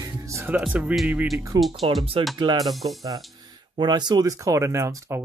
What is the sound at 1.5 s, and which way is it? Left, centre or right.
Speech, right.